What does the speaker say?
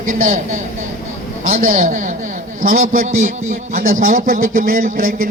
அந்த சவப்பெட்டி, அந்த சவப்பெட்டிக்கு மேல் கிடக்கின்ற.